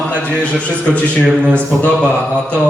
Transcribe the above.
Mam nadzieję, że wszystko Ci się spodoba, a to